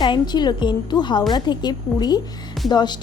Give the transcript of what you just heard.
Time ছিল কিন্তু হাওড়া থেকে পুরী 10টা।